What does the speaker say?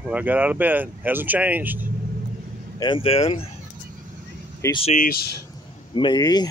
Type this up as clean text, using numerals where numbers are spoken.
When I got out of bed, hasn't changed. And then he sees me.